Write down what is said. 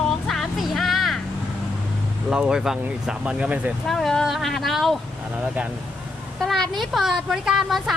2 3 4 5 เราให้ฟังอีก 3 วันก็ไม่เสร็จ เราอ่านเอา อ่านเอาแล้วกัน ตลาดนี้เปิดบริการวันเสา